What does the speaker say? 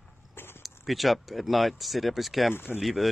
Pitch up at night, set up his camp and leave early.